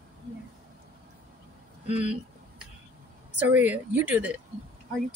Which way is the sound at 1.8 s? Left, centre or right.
Left.